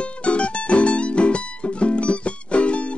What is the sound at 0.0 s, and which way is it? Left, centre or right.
Music, left.